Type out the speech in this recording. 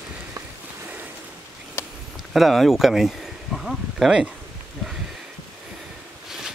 De jó kemény. Aha. Kemény? Ja.